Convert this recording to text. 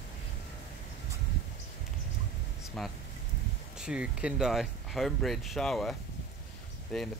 It's my two Kindai homebred shower there in the